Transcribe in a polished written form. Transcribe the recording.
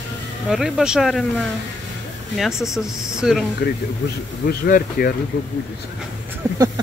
Рыба жареная, мясо со сыром. Вы жарьте, а рыба будет.